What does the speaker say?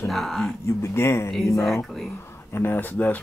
Nah. You began, you know? And that's.